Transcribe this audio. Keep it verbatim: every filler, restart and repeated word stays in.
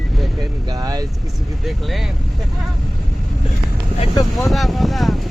দেখেন গাইস, কিছু কি দেখলেন? একদম মজা মজা।